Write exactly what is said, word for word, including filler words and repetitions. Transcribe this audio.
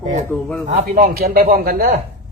โอ้ตัวมัน อ่าพี่น้องเขียนไปพร้อมกันเด้อ